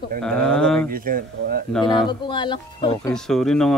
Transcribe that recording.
Ah. Na, Tinawag ko nga lang. Okay, sorry na.